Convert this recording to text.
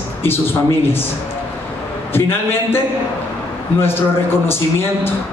Y sus familias. Finalmente, nuestro reconocimiento.